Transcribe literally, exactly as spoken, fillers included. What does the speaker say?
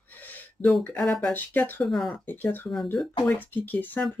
Donc à la page quatre-vingt-un et quatre-vingt-deux pour expliquer simplement.